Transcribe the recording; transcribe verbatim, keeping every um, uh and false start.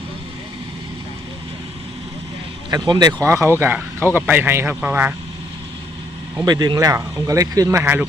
คันผมได้ขอเขากะเขาก็ไปให้ครับเพราะว่า ผมไปดึงแล้ว ผมก็เลยขึ้นมาหาลูก